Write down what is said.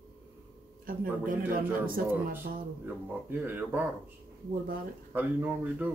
I've never done it on nothing except for my bottle. Your bottles. What about it? How do you normally do